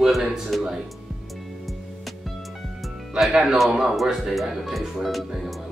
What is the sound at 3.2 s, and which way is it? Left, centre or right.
Speech, centre.